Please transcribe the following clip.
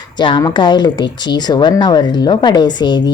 జామకాయలు తెచ్చి సువర్ణ ఒడిలో పడేసేది.